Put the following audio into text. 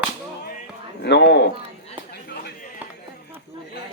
No.